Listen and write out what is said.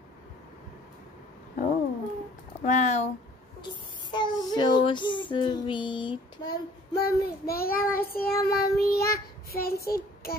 Oh wow, so sweet. Mummy, मेरा mummy friendship.